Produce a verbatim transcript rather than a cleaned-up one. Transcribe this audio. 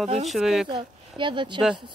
Молодой человек. Сказал, я за Да.